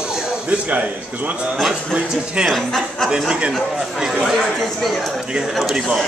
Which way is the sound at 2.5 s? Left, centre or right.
Centre.